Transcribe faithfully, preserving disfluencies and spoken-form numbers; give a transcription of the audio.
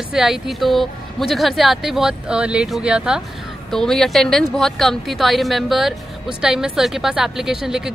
से आई थी तो मुझे घर से आते ही बहुत लेट हो गया था, तो मेरी अटेंडेंस बहुत कम थी। तो I remember उस टाइम मैं सर के पास एप्लीकेशन लेके।